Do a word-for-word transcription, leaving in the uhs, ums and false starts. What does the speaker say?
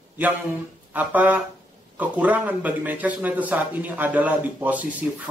Yang apa kekurangan bagi Manchester United saat ini adalah di posisi.